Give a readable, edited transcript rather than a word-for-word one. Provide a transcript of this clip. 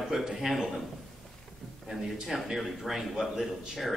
Equipped to handle them, and the attempt nearly drained what little charity.